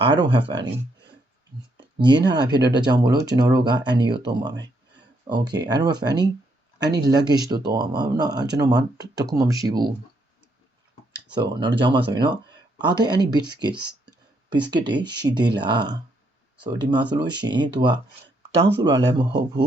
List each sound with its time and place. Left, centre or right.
0.0 s speech: centre
2.0 s speech: centre
11.3 s speech: centre